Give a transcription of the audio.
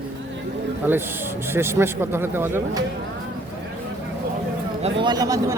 তাহলে শেষমেশ কত হলে দেওয়া যাবে?